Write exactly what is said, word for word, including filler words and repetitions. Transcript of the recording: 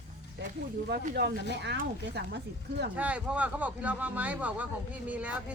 แต่พูดอยู่ว่าพี่รอมน่ะไม่เอาแกสั่งมาสิบเครื่อง ใช่เพราะว่าเขาบอกพี่เรามาไหมบอกว่าของพี่มีแล้วพี่